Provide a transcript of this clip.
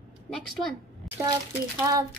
Next one. Next up we have